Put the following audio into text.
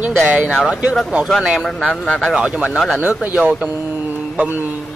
Vấn đề nào đó trước đó có một số anh em đã gọi cho mình nói là nước nó vô trong bơm.